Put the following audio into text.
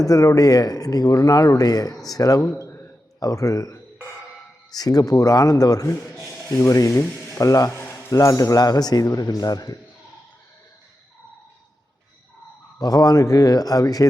சித்தருடைய இன்றைக்கு ஒரு நாளுடைய செலவு அவர்கள் சிங்கப்பூர் ஆனந்த் அவர்கள் இதுவரையிலும் பல்லாண்டுகளாக செய்து வருகின்றார்கள். பகவானுக்கு அபிஷேகம்.